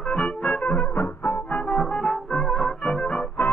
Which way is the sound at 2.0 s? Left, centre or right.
Centre.